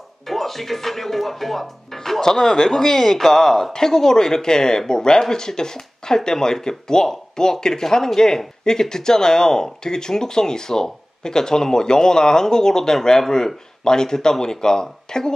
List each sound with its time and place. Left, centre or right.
0.3 s speech: centre; by 15.3 s left